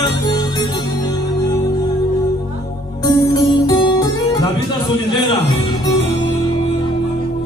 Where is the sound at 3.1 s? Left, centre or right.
Centre.